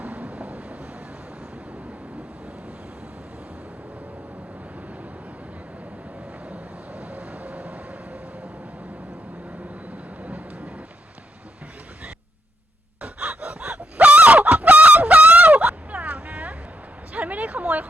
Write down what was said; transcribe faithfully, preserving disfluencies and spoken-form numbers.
เปล่านะ ฉันไม่ได้ขโมย